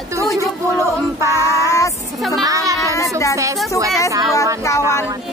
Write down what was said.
74. Semangat dan sukses buat kawan.